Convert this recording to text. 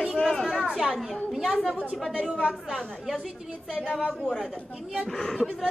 Краснолучане, меня зовут Чеботарева Оксана, я жительница этого города. И мне отнюдь не безразлично.